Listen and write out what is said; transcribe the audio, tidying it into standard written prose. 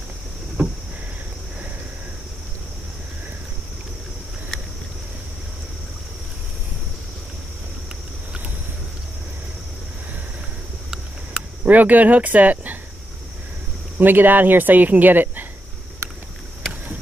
Real good hook set. Let me get out of here so you can get it.